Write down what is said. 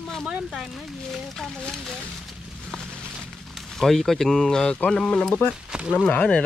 Mới nắm tàn nó về sao mà ăn vậy? Coi chừng có nấm búp á, nấm nở này.